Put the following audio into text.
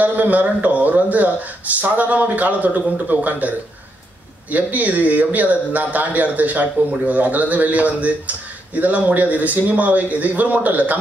எல்லாருமே மிரண்டோம். அவர் வந்து சாதாரணமாக அப்படி காலை தொட்டு கும்பிட்டு போய் உட்காந்துட்டாரு. எப்படி இது, எப்படி அதை நான் தாண்டி அடுத்த ஷாட் போக முடியும்? அதுலேருந்து வெளியே வந்து இதெல்லாம் முடியாது. இது சினிமாவை, இது இவர் மட்டும் இல்லை.